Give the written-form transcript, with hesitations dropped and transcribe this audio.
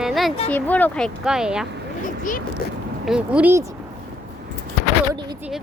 집으로 갈 거예요. 우리 집? 응, 우리 집. 우리 집.